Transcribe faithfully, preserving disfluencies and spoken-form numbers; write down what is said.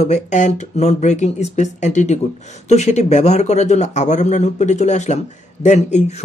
হবে and non breaking space entity code. তো সেটি ব্যবহার করার জন্য আবার আমরা নোটপ্যাডে চলে আসলাম। দেন এই।